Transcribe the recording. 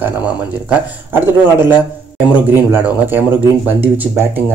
காரணமாக அமைஞ்சிருக்கார். அடுத்த ஆர்டரில் கேமரூன் கிரீன் விளையாடுவாங்க. கேமரூன் கிரீன் பந்து வச்சு பேட்டிங்.